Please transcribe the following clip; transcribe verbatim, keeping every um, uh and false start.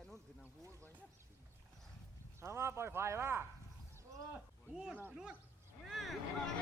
นู่นขึ้นทางพูดไป เอามาปล่อยไฟมา พูดนู่น